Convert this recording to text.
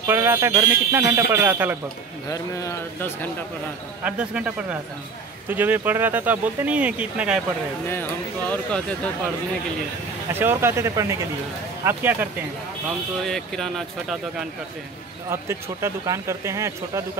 पढ़ रहा था घर में कितना घंटा पढ़ रहा था लगभग? घर में 10 घंटा पढ़ रहा था। 8-10 घंटा पढ़ रहा था। तो जब ये पढ़ रहा था तो आप बोलते नहीं हैं कि इतना काहे पढ़ रहे हो? नहीं, हम तो और कहते थे पढ़ने के लिए। अच्छा, और कहते थे पढ़ने के लिए। आप क्या करते हैं? हम तो एक किराना छोटा दुकान करते हैं। तो आप तो छोटा दुकान करते हैं, छोटा दुकान।